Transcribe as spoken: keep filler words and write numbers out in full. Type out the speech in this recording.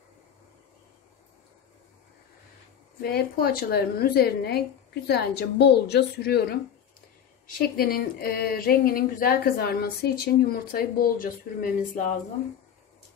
Ve poğaçalarımın üzerine güzelce bolca sürüyorum. Şeklinin, e, renginin güzel kızarması için yumurtayı bolca sürmemiz lazım.